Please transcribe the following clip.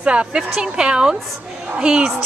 15 pounds. He's